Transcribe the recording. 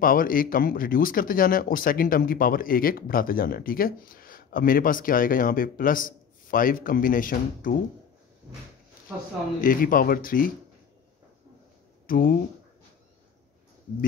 Power एक कम reduce करते जाना है और सेकंड टर्म की पावर एक एक बढ़ाते जाना है, ठीक है। अब मेरे पास क्या आएगा यहाँ पे, +5 कम्बिनेशन 2 ए की पावर 3 2।